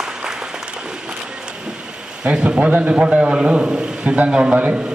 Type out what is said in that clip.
Next Bodhan report అయ్యే వాళ్ళు సిద్ధంగా ఉండాలి.